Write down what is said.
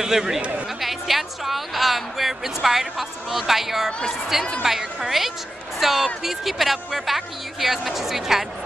Liberty. Okay, stand strong. We're inspired across the world by your persistence and by your courage. So please keep it up. We're backing you here as much as we can.